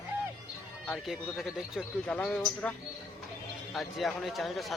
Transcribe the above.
আর কে কোথা থেকে দেখছো একটু জানাবে বন্ধুরা। আর যে এখন এই চ্যানেলটা।